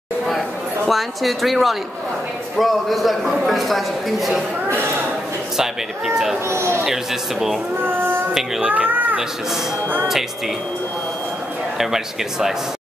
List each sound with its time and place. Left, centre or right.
0.8 s a man's voice: centre
5.6 s speech: centre
6.5 s speech: right
6.8 s a man's voice: centre
7.8 s child singing: right
8.5 s speech: right
11.8 s speech: centre